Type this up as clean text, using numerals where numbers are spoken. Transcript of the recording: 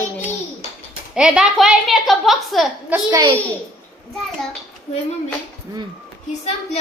ए दाखवाय makeup box कस काय ते. झालं. होय मम्मी. ही संपल्या.